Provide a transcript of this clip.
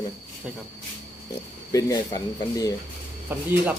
ใช่ครับ เป็นไงฝันฝันดีไหม ฝันดีหลับ